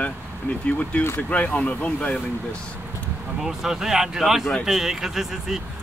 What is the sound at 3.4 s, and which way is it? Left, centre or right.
Speech, centre.